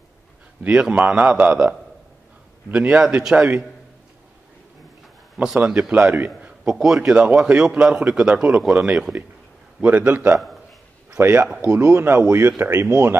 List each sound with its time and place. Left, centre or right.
0.7 s speech: centre
2.7 s speech: centre
5.7 s a man's voice: centre
6.6 s speech: centre
7.2 s a man's voice: centre
11.1 s speech: right